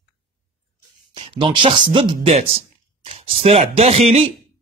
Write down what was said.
Donc شخص ضد الذات، الصراع الداخلي.